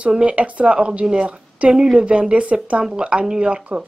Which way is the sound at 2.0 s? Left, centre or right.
Right.